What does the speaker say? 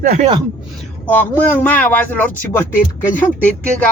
ออกเมืองมาว่ารถสิบ่ติดก็ยังติดคือเก่า